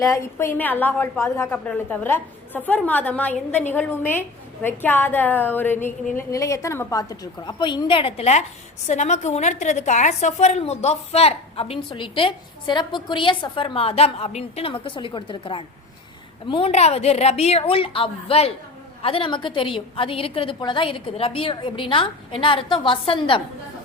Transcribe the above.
இப்பயுமே அல்லாஹ்வால் பாதுகாக்கப்படுறதை தவிர சஃபர் மாதமா எந்த நிகழ்வுமே வைக்காத ஒரு நிலையத்தை நம்ம பார்த்துட்டு இருக்கிறோம். அப்போ இந்த இடத்துல நமக்கு உணர்த்துறதுக்காக சஃபருல் முதஃபர் அப்படின்னு சொல்லிட்டு சிறப்புக்குரிய சஃபர் மாதம் அப்படின்ட்டு நமக்கு சொல்லி கொடுத்துருக்குறாங்க. மூன்றாவது ரபிஉல் அவ்வல், அது நமக்கு தெரியும், அது இருக்கிறது போலதான் இருக்குது. ரபி எப்படின்னா என்ன அர்த்தம்? வசந்தம்.